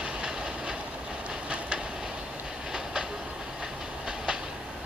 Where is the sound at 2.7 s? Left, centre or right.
Centre.